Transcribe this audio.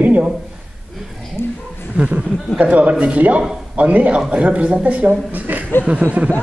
Réunion. Quand on va voir des clients, on est en représentation.